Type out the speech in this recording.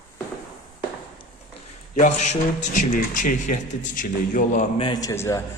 Yaxşı tikili, keyfiyyətli tikili, yola, mərkəzə.